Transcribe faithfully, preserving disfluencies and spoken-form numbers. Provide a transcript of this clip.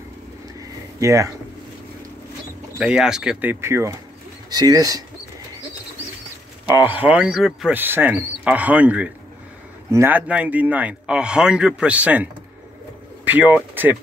Yeah. They ask if they pure. See this? A hundred percent. A hundred. Not ninety-nine. A hundred percent pure tip.